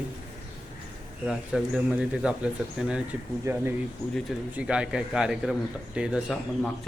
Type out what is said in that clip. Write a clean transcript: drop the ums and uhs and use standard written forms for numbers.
तर आजच्या व्हिडिओमध्ये तेच आपल्या सत्यनारायणाची पूजा आणि पूजेच्या दिवशी काय काय कार्यक्रम होतात ते जसं आपण मागच्या.